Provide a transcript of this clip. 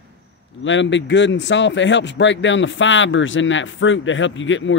Let them be good and soft. It helps break down the fibers in that fruit to help you get more